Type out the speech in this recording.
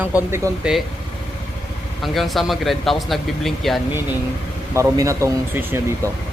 Ng konti-konti hanggang sa mag-red, tapos nagbi-blink yan, meaning marumi na tong switch nyo dito.